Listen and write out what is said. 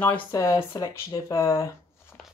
Nice selection of